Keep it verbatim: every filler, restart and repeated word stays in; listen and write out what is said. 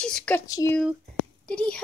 He scratch you? Did he?